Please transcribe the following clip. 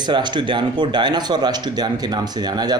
इस राष्ट्रीय उद्यान को डायनासोर राष्ट्रीय उद्यान के नाम से जाना जाता।